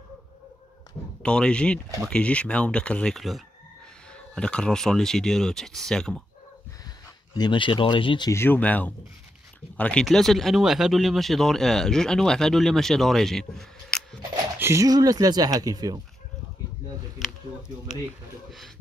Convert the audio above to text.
D'origine ما كيجيش معاهم داك ال régleur، هذاك ال ressort اللي تيديروه تحت الساكمه. اللي ماشي d'origine تيجيو معاهم. راه كاين ثلاثة الأنواع في هادو اللي ماشي جوج أنواع في هادو اللي ماشي d'origine، شي جوج ولا ثلاثة حاكم فيهم. كاين ثلاثة، كاين فيهم ريك.